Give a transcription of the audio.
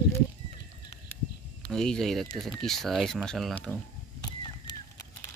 এই যে দেখতেছেন কি সাইজ মাশাআল্লাহ। তো।